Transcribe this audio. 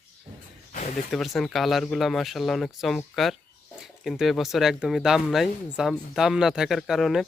দেখতে পাচ্ছেন কালারগুলো মাশাআল্লাহ অনেক চমৎকার। কিন্তু এবছর একদমই দাম নাই। দাম না থাকার কারণে।